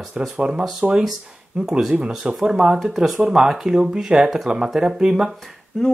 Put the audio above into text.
Transformações, inclusive no seu formato, e transformar aquele objeto, aquela matéria-prima, no